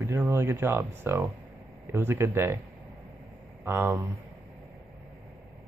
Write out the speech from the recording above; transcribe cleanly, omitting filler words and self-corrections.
We did a really good job, so it was a good day.